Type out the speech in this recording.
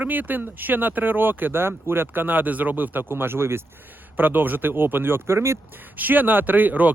Permit ще на 3 роки. Да? Уряд Канади зробив таку можливість продовжити Open Work Permit ще на 3 роки.